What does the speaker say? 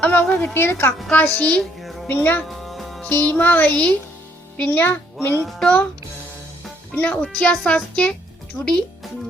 അപ്പൊ നമുക്ക് കിട്ടിയത് കക്കാശി, പിന്നെ ഹീമാവരി, പിന്നെ മിന്റോ, പിന്നെ ഉച്ചിയ സാസ്കെ, ചുടി.